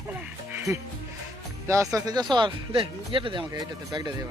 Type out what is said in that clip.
যা আস্তে আস্তে যা সর, দে ইয়েটা দে আমাকে, এটাতে ব্যাগটা দে।